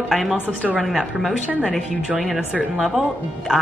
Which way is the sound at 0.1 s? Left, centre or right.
Centre.